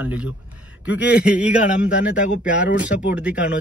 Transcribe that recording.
लीजो, क्योंकि ई गाना में थाने थाको प्यार और सपोर्ट दिखानो।